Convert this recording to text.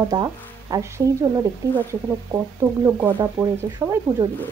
গদা, আর সেই জন্য দেখতেই পাচ্ছ এখানে কতগুলো গদা পড়েছে, সবাই পুজো দিয়ে।